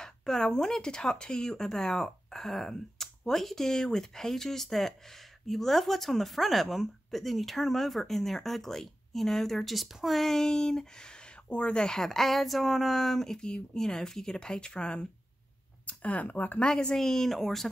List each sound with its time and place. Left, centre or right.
0.0 s speech: centre
15.9 s speech: left
16.6 s speech: centre